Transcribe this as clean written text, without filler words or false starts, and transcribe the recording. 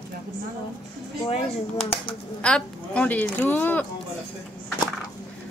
Ouais, je vois. Hop, on les ouvre.